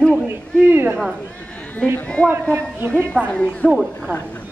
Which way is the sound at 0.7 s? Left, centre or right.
Right.